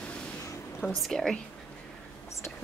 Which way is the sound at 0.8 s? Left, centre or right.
Centre.